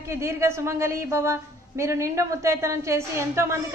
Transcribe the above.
దీర్ఘ సుమంగళీ భవ. మీరు నిండు ముత్తైతనం చేసి ఎంతో మంది.